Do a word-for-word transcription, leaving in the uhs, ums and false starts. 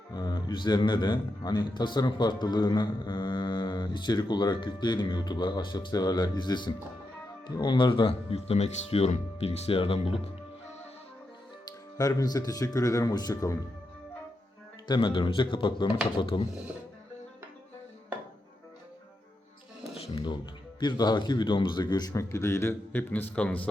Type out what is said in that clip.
Ee, üzerine de hani tasarım farklılığını e, içerik olarak yükleyelim YouTube'a, ahşap severler izlesin. Onları da yüklemek istiyorum bilgisayardan bulup. Her birinize teşekkür ederim. Hoşça kalın. Demeden önce kapaklarını kapatalım. Şimdi oldu. Bir dahaki videomuzda görüşmek dileğiyle. Hepiniz kalın.